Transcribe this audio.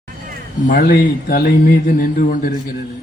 மழை தலை மீது நின்று கொண்டிருக்கிறது.